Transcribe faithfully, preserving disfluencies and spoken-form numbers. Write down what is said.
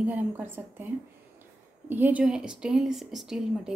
गर्म कर सकते हैं। ये जो है stainless steel material.